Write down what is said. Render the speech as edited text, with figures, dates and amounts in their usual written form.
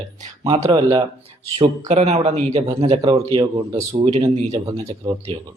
മാത്രമല്ല, ശുക്രൻ അവിടെ നീചഭംഗ ചക്രവർത്തി യോഗമുണ്ട്, സൂര്യനും നീചഭംഗ ചക്രവർത്തി യോഗമുണ്ട്.